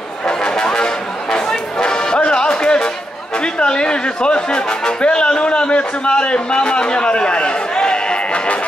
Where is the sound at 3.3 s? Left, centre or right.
Left.